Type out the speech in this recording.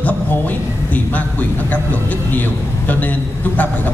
Hấp hối thì ma quỷ nó cám dỗ rất nhiều, cho nên chúng ta phải.